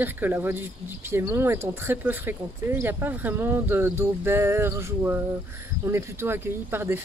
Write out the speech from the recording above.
Que la voie du Piémont étant très peu fréquentée, il n'y a pas vraiment d'auberge où on est plutôt accueilli par des